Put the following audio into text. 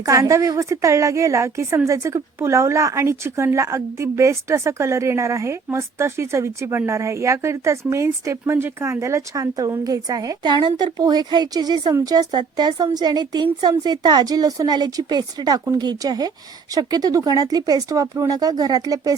कांदा व्यवस्थित तळला गेला की समजायचं की पुलावला आणि चिकनला अगदी बेस्ट असा कलर येणार आहे, मस्त अशी चवीची बनणार आहे. याकरिताच मेन स्टेप म्हणजे कांद्याला छान तळून घ्यायचं आहे. त्यानंतर पोहे खायचे जे चमचे असतात त्या चमच्याने 3 चमचे ताजे लसूण आल्याची पेस्ट टाकून घ्यायची आहे. शक्यतो दुकानातली पेस्ट वापरू नका, घरातल्या पेस्ट.